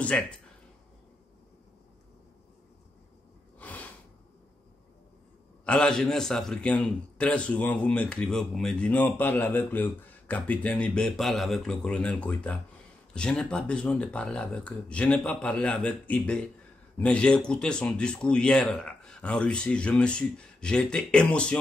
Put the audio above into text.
Êtes. À la jeunesse africaine, très souvent vous m'écrivez pour me dire non, parle avec le capitaine Ibé, parle avec le colonel Koïta. Je n'ai pas besoin de parler avec eux. Je n'ai pas parlé avec Ibé, mais j'ai écouté son discours hier en Russie. J'ai été émotionnel.